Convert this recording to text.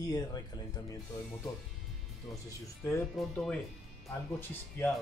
Y el recalentamiento del motor. Entonces, si usted de pronto ve algo chispeado,